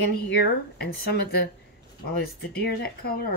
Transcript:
In here, and some of the, well, is the deer that color?